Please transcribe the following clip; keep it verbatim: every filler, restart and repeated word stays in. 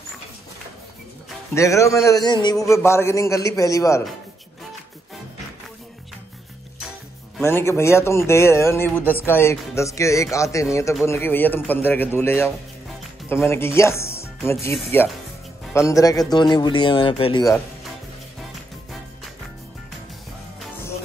देख रहे हो मैंने रजनी नींबू पे बार्गेनिंग कर ली पहली बार। मैंने कि भैया तुम दे रहे हो नींबू दस का एक, दस के एक आते नहीं है, तो बोलने कि भैया तुम पंद्रह के दो ले जाओ। तो मैंने कि यस मैं जीत गया, पंद्रह के दो नींबू लिए मैंने पहली बार।